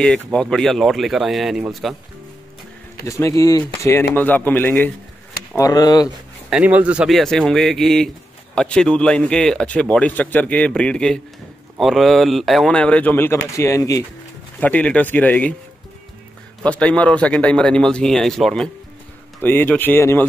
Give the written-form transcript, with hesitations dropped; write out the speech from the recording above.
एक बहुत बढ़िया लॉट लेकर आए हैं एनिमल्स का, जिसमें कि 6 एनिमल्स आपको मिलेंगे और एनिमल्स सभी ऐसे होंगे कि अच्छे दूध लाइन के, अच्छे बॉडी स्ट्रक्चर के, ब्रीड के, और ऑन एवरेज जो मिल्क कैपेसिटी है इनकी 30 लीटर्स की रहेगी। फर्स्ट टाइमर और second timer animals ही हैं इस लॉट में। तो ये जो 6 एनिमल्स।